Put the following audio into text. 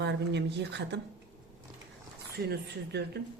Barbunye'mi yıkadım. Suyunu süzdürdüm.